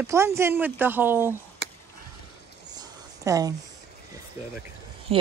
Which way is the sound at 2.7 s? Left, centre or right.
Centre.